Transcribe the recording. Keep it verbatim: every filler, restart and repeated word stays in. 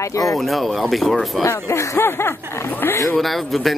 Oh no, I'll be horrified. Oh. When I've been